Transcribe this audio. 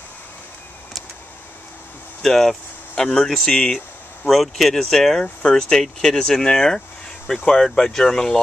The emergency road kit is there, first aid kit is in there, required by German law.